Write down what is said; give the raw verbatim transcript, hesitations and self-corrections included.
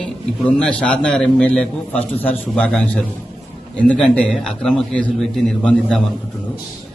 ఇప్పుడున్న షాద్నగర్ ఎమ్మెల్యేకు ఫస్ట్ సారి శుభాకాంక్షలు. ఎందుకంటే అక్రమ కేసులు పెట్టి నిర్బంధిద్దాం అనుకుంటున్నారు.